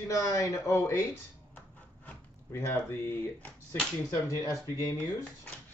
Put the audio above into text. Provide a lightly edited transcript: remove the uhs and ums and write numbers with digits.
908. We have the 16-17 SP game used.